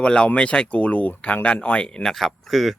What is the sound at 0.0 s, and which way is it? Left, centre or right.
Speech, centre.